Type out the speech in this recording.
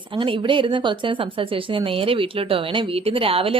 അങ്ങനെ ഇവിടെ ഇരുന്ന് കുറച്ച് നേരം സംസാരിച്ച ശേഷം ഞാൻ നേരെ വീട്ടിലോട്ട് പോവേണേ. വീട്ടിൽ നിന്ന് രാവിലെ.